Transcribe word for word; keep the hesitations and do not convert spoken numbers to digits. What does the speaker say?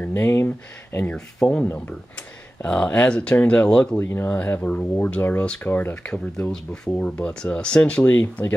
Your name and your phone number. Uh, as it turns out, luckily, you know, I have a Rewards R Us card. I've covered those before, but uh, essentially, they got